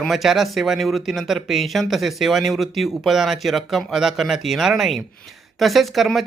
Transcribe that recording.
कर्मचाऱ्यास सेवानिवृत्तीनंतर पेन्शन तसेच सेवानिवृत्ती उपदानाची रक्कम अदा करण्यात येणार नाही. तसेच.